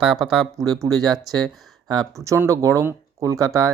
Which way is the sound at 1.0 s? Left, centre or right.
Right.